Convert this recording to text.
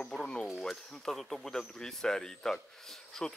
Пробороновувати. Ну, та то буде в другій серії. Так, що тут?